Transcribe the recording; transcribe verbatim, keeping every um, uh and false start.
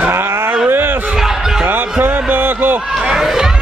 High risk. Top turnbuckle.